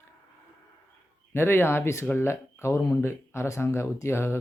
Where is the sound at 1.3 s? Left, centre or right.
Left.